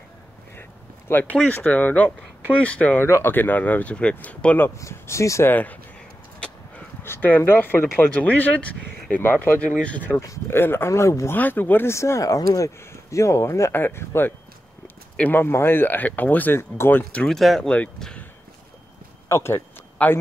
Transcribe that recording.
Like, please stand up, please stand up. Okay, no, just kidding. But no, she said, stand up for the Pledge of Allegiance. And my Pledge of Allegiance. And I'm like, what? What is that? I'm like, yo, I'm not, like, in my mind, I wasn't going through that. Like, okay, I